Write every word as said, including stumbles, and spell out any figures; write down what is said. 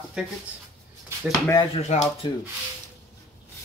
Tickets. This measures out too.